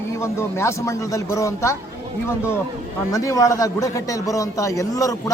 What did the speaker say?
ಈ ಒಂದು ಮ್ಯಾಸಮಂಡಲದಲ್ಲಿ ಬರುವಂಥ ಈ ಒಂದು ನದಿವಾಳದ ಗುಡಕಟ್ಟೆಯಲ್ಲಿ ಬರುವಂಥ ಎಲ್ಲರೂ ಕೂಡ.